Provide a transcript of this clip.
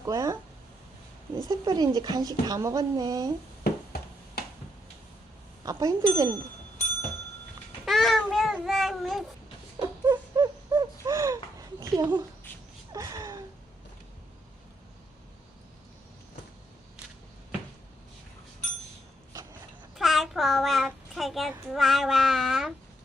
거야? 샛별이 이제 간식 다 먹었네. 아빠 힘들다는데. 귀여워.